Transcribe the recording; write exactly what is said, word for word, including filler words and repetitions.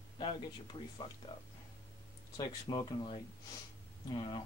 That would get you pretty fucked up. It's like smoking, like, you know,